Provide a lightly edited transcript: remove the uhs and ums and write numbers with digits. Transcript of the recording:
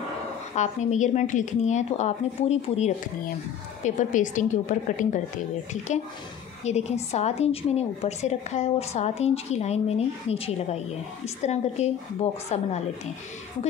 आपने मेजरमेंट लिखनी है तो आपने पूरी पूरी रखनी है पेपर पेस्टिंग के ऊपर कटिंग करते हुए, ठीक है। ये देखें 7 इंच मैंने ऊपर से रखा है और 7 इंच की लाइन मैंने नीचे लगाई है। इस तरह करके बॉक्स सा बना लेते हैं, क्योंकि।